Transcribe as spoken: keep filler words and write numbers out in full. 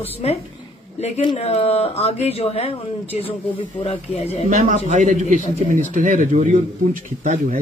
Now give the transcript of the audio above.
उसमें, लेकिन आगे जो है उन चीजों को भी पूरा किया जाएगा। मैम, आप हायर एजुकेशन के मिनिस्टर हैं, रजौरी और पुंछ खित्ता जो है।